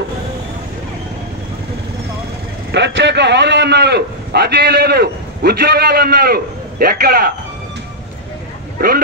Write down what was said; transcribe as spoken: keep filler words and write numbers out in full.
ప్రత్యేక హోదా అన్నారు, అది లేదు. ఉద్యోగాలు అన్నారు, ఎక్కడ? రెండు.